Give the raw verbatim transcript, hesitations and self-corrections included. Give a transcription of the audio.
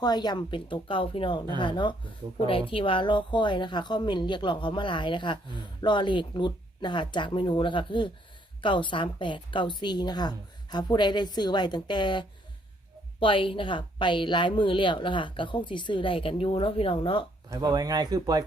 คอยย้ำเป็นตัวเก่าพี่น้องนะคะเนาะ เป็นตัวเก่า ผู้ใดที่ว่ารอคอยนะคะคอมเมนต์เรียกร้องเขามาหลายนะคะ อืม รอเลขรุดนะคะ จากเมนูนะคะ คือเก้าสามแปดเก้าสี่นะคะ อืม หาผู้ใดได้ซื้อไว้ตั้งแต่ปล่อยนะคะ ไปหลายมือแล้วนะคะก็คงสิซื้อได้กันอยู่เนาะพี่น้องเนาะ ให้บอกง่ายๆคือปล่อย